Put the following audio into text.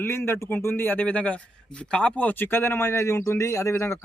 నల్లిని తట్టుకుంటుంది. అదేవిధంగా కాపు చిక్కదనం అనేది ఉంటుంది. అదేవిధంగా.